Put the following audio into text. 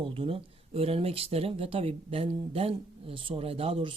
Olduğunu öğrenmek isterim ve tabii benden sonra, daha doğrusu.